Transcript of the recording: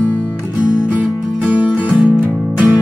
(no speech)